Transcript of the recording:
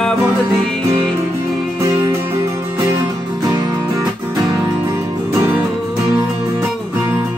I wanna be. Ooh.